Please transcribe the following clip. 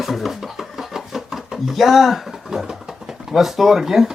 Я в восторге.